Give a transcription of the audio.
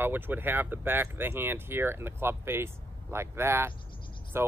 which would have the back of the hand here and the club face like that. So